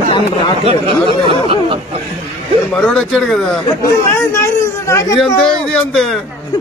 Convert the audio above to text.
మరోడు వచ్చాడు కదా, ఇది అంతే, ఇది అంతే.